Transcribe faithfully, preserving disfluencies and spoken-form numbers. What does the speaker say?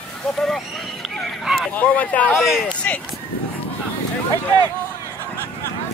Go, Pedro. Four one thousand. Right there.